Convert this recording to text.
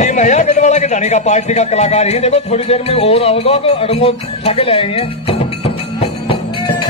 Team है या गढ़वाला के ढाणी का पार्टी का कलाकार ही है। देखो थोड़ी देर में और आओगा तो अड़ंगो सागे ले आए हैं।